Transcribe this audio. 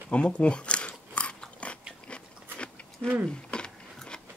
안 먹고.